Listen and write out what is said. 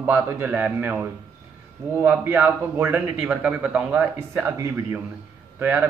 बात हो जो लैब में हो, वो अभी आपको गोल्डन रिट्रीवर का भी बताऊंगा इससे अगली वीडियो में। तो यार।